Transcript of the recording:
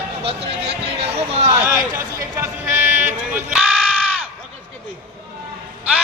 32 33. 88 88.